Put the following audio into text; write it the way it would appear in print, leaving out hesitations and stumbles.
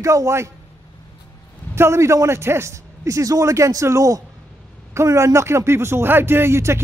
Go away. Tell them you don't want to test. This is all against the law. Coming around knocking on people's door. How dare you take